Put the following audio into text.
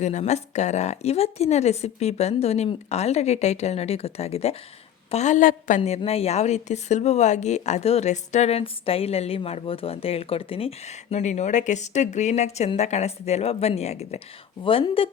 ನಮಸ್ಕಾರ. ಇವತ್ತಿನ ರೆಸಿಪಿ ಬಂದು ನಿಮ್ಗೆ ಆಲ್ರೆಡಿ ಟೈಟಲ್ ನೋಡಿ ಗೊತ್ತಾಗಿದೆ, ಪಾಲಕ್ ಪನ್ನೀರ್ನ ಯಾವ ರೀತಿ ಸುಲಭವಾಗಿ ಅದು ರೆಸ್ಟೋರೆಂಟ್ ಸ್ಟೈಲಲ್ಲಿ ಮಾಡ್ಬೋದು ಅಂತ ಹೇಳ್ಕೊಡ್ತೀನಿ. ನೋಡಿ, ನೋಡೋಕ್ಕೆ ಎಷ್ಟು ಗ್ರೀನಾಗಿ ಚೆಂದ ಕಾಣಿಸ್ತಿದೆ ಅಲ್ವಾ? ಬನ್ನಿ ಆಗಿದ್ರೆ ಒಂದು.